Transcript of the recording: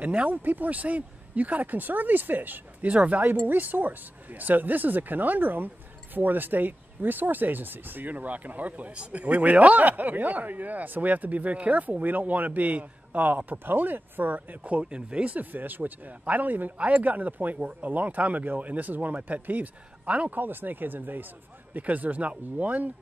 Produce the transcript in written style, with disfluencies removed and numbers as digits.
And now people are saying, you got to conserve these fish. These are a valuable resource. Yeah. So this is a conundrum for the state resource agencies. So you're in a rock and a hard place. We are. We are. Yeah. So we have to be very careful. We don't want to be a proponent for, quote, invasive fish, which I have gotten to the point where a long time ago, and this is one of my pet peeves, I don't call the snakeheads invasive because there's not one